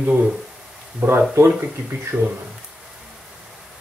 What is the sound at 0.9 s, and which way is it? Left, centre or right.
Speech, right.